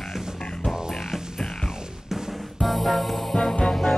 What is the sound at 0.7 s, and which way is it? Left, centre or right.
Music, centre.